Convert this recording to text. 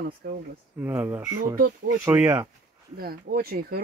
Ульяновская область. Да, Ну, тот очень, Шуя. Да, очень хороший.